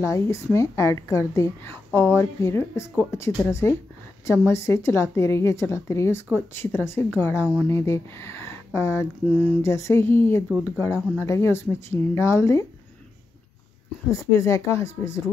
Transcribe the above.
मलाई इसमें ऐड कर दें और फिर इसको अच्छी तरह से चम्मच से चलाते रहिए, चलाते रहिए, इसको अच्छी तरह से गाढ़ा होने दें। जैसे ही ये दूध गाढ़ा होने लगे उसमें चीनी डाल दें, हस्बे ज़ायका हस्बे ज़रूरत।